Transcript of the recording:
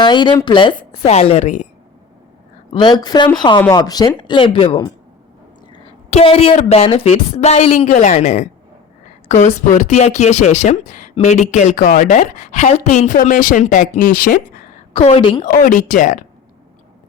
1000 plus salary, work from home option ലഭ്യവും. Carrier benefits bilingual ആണ്. Course പൂർത്തിയാക്കിയ ശേഷം medical coder, health information technician, coding auditor.